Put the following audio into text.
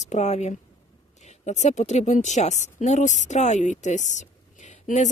Справі. На це потрібен час. Не розстраюйтесь. Не